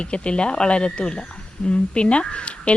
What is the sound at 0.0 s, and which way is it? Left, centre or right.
Speech, left.